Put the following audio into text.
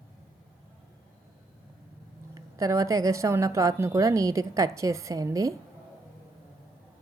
తర్వాత ఎగస్ట్రా ఉన్న క్లాత్ను కూడా నీట్గా కట్ చేసేయండి.